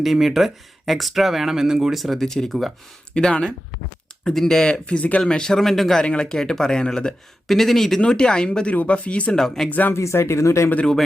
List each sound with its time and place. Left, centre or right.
0.0 s speech: centre
2.0 s speech: centre
2.5 s speech: centre
3.1 s speech: left
4.6 s speech: left
4.9 s speech: left
5.2 s speech: centre
6.0 s speech: left
7.4 s speech: centre
8.0 s speech: left
8.7 s speech: left
9.3 s speech: centre
9.6 s speech: left
9.9 s speech: left